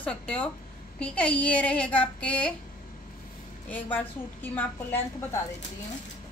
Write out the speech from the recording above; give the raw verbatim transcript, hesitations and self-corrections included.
सकते हो, ठीक है। ये रहेगा आपके, एक बार सूट की मैं आपको लेंथ बता देती हूँ।